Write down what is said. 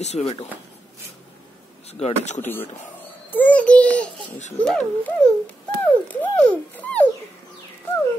इसमें बैठो, इस गाड़ी स्कूटी बैठो, इसमें बैठो।